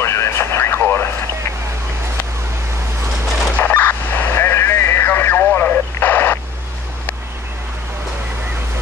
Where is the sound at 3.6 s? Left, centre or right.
Left.